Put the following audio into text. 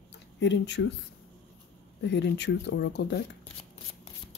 Hidden Truth, the Hidden Truth Oracle deck.